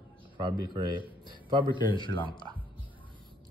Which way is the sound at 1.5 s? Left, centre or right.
Centre.